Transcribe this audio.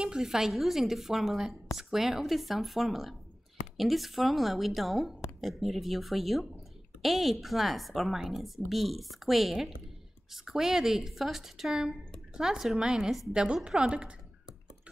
Simplify using the formula square of the sum formula. In this formula we know, let me review for you, a plus or minus b squared, square the first term, plus or minus double product,